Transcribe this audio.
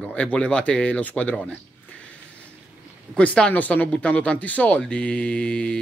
E volevate lo squadrone. Quest'anno stanno buttando tanti soldi.